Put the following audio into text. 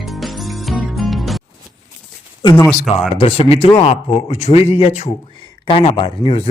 નમસ્કાર દર્શક મિત્રો, આપ જોઈ રહ્યા છો કાનાબાર ન્યૂઝ.